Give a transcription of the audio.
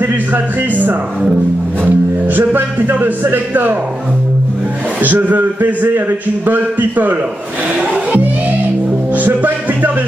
Illustratrices. Je veux pas une putain de sélector. Je veux baiser avec une bonne people. Je veux pas une putain de